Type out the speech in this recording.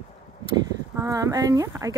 And yeah, I